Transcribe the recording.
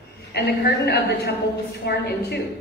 And the curtain of the temple was torn in two.